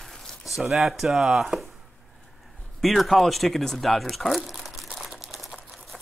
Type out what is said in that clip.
So that Beater College ticket is a Dodgers card.